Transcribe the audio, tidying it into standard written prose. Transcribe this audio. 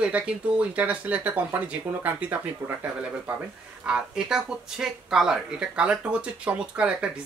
এটা কিন্তু ইন্টারন্যাশনাল একটা কোম্পানি, যে কোনো কান্ট্রিতে আপনি প্রোডাক্ট অ্যাভেলেবেল পাবেন। আর এটা হচ্ছে কালার, এটা কালারটা হচ্ছে চমৎকার একটা।